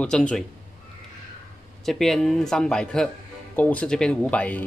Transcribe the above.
蒸水，这边300克，够吃，这边500。